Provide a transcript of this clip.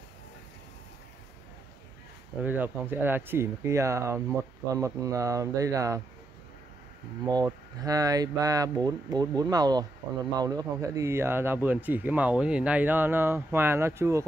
Rồi bây giờ Phong sẽ ra chỉ một cái đây là 1 2 3 4 4 4 màu rồi. Còn một màu nữa Phong sẽ đi ra vườn chỉ cái màu ấy, thì nay nó hoa nó chưa.